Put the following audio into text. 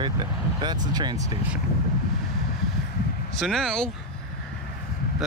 Right there. That's the train station. So now